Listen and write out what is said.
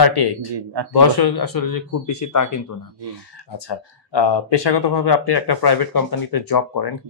38। জি, বয়স আসলে যে খুব বেশি তা কিন্তু না। আচ্ছা, পেশাগতভাবে আপনি একটা প্রাইভেট কোম্পানিতে জব করেন।